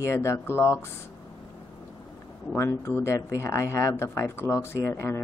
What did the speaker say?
Here the clocks 1 2 that I have the 5 clocks here, and I